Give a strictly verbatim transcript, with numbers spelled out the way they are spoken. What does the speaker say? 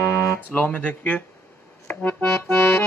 Slow में देखिए।